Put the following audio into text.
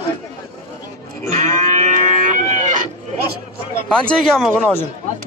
Qancha ekan bu g'unojin?